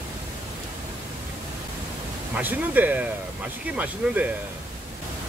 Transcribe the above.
맛있는데, 맛있긴 맛있는데.